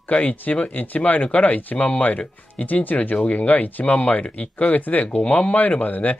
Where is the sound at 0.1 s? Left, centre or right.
Left.